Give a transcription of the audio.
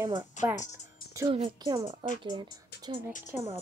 Camera back. Turn the camera again. Turn the camera.